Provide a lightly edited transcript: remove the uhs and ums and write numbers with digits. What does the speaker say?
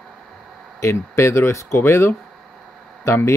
En Pedro Escobedo. También.